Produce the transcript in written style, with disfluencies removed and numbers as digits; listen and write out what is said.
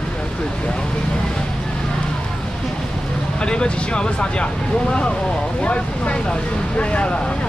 啊，你欲一箱，抑欲三只？我爱一箱啦，伤济啊啦。